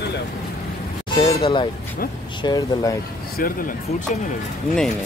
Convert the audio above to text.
Share the light. Share the light. Share the light. Food channel है? नहीं।